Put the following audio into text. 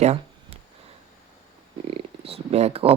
Back.